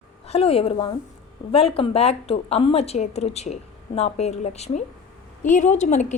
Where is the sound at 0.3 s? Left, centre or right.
Left.